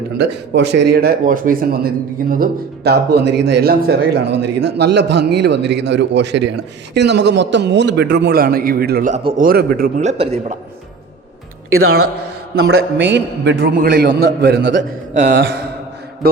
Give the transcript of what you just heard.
Wash ഏരിയയുടെ wash basin വന്നിരിക്കുന്നതും tap വന്നിരിക്കുന്നതും എല്ലാം സെറയിലാണ് വന്നിരിക്കുന്നത്. നല്ല ഭംഗിയിൽ വന്നിരിക്കുന്ന ഒരു വാഷ് ഏരിയയാണ്. ഇനി നമുക്ക് മൊത്തം 3 ബെഡ്റൂമുകളാണ് ഈ വീട്ടിലുള്ളത്. അപ്പോൾ ഓരോ ബെഡ്റൂമുകളെ പരിചയപ്പെടാം. ഇതാണ് നമ്മുടെ മെയിൻ ബെഡ്റൂമുകളിലൊന്ന് വരുന്നത്.